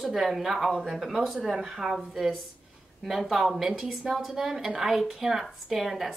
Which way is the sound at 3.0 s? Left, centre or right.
Centre.